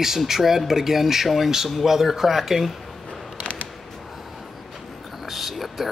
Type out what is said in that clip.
Decent tread, but again showing some weather cracking. Kind of see it there.